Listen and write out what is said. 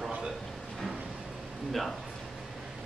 Profit. No.